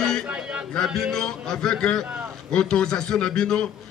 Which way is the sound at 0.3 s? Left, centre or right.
Centre.